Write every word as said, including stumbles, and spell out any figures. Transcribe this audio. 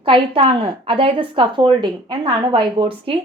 കൈത്താങ്ങ്, അതായത് സ്കഫോൾഡിംഗ് എന്നാണ് വൈഗോട്സ്കി.